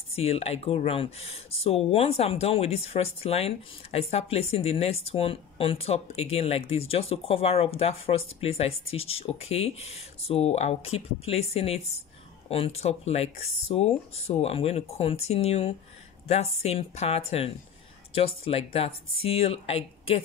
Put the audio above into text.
till I go round. So once I'm done with this first line, I start placing the next one on top again like this, just to cover up that first place I stitched. Okay, so I'll keep placing it on top like so. So I'm going to continue that same pattern just like that till I get